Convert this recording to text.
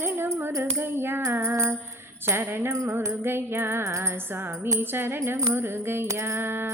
முருகையா, சரணம் முருகையா, சுவாமி சரணம் முருகையா.